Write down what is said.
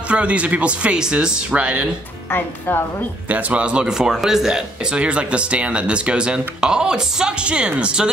Throw these at people's faces, Ryden. I'm sorry. That's what I was looking for. What is that? So here's like the stand that this goes in. Oh, it suctions! So